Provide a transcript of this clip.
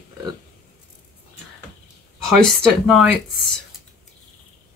Post-it notes.